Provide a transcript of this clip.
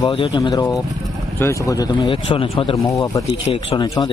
ભાવ થયો છે મિત્રો, જોઈ શકો છો તમે, 176 મહુવા પત્તી છે, 176.